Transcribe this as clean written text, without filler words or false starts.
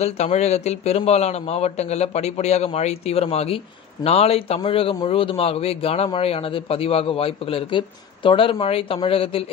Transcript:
தமிழகத்தில் பெரும்பாலான மாவட்டங்களில் படிப்படியாக மழை தீவிரமாகி நாளை தமிழகம் முழுவதுமாகவே கனமழையானது பதிவாக வாய்ப்புகள் இருக்கு. தொடர் மழை தமிழகத்தில்.